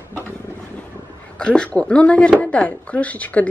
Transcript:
Крышку. Ну, наверное, да, крышечка.